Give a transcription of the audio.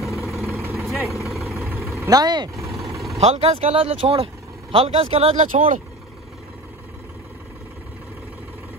नहीं, हल्का से क्लच ले छोड़, हल्का से क्लच ले छोड़।